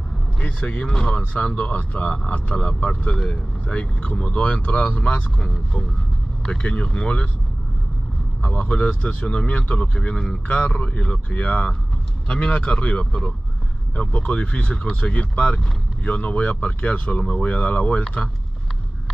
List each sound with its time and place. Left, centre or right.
0.4 s speech: left
8.5 s speech: left
9.9 s speech: left
10.8 s speech: left